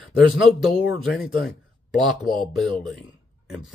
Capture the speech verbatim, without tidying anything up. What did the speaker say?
There's no doors, anything. Block wall building in